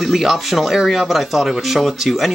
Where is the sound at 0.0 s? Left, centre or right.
Centre.